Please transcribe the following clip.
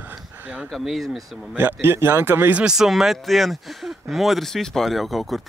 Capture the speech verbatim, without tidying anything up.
Jankam izmisuma metieni. Ja, Jankam izmisuma metieni. Modris vispār jau kaut kur.